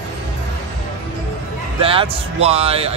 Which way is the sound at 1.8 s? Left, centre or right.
Centre.